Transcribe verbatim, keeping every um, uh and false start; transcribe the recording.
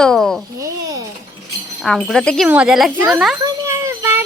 হ্যাঁ। আম কুড়াতে কি মজা লাগছিল না? যখনই আমি।